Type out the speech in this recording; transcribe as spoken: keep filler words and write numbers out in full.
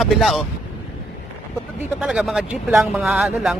Kabila, oh. Dito talaga, mga jeep lang, mga ano lang.